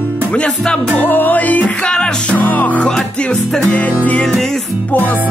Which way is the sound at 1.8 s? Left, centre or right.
Centre.